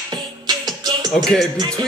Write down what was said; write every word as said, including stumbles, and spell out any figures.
Okay, between.